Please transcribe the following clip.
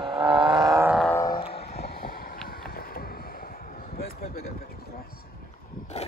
First Pope I got petrified.